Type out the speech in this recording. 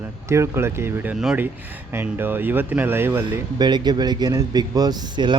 ತಿಳ್ಕೊಳ್ಳೋಕ್ಕೆ ಈ ವಿಡಿಯೋ ನೋಡಿ. ಆ್ಯಂಡ್ ಇವತ್ತಿನ ಲೈವಲ್ಲಿ ಬೆಳಗ್ಗೆ ಬೆಳಗ್ಗೆನೇ ಬಿಗ್ ಬಾಸ್ ಎಲ್ಲ.